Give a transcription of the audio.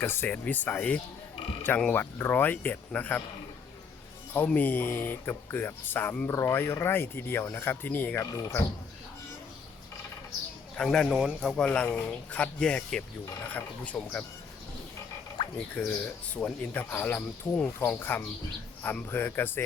เกษตรวิสัย จังหวัดร้อยเอ็ดนะครับ เขามีเกือบเกือบ300 ไร่ทีเดียวนะครับที่นี่ครับดูครับ ทางด้านโน้นเขากำลังคัดแยกเก็บอยู่นะครับคุณผู้ชมครับ นี่คือสวนอินทผลัมทุ่งทองคำอำเภอเกษ